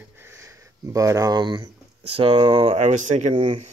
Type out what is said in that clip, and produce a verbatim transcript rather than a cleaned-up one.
But, um, so I was thinking.